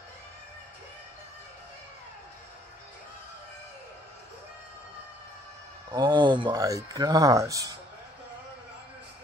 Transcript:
Oh my gosh.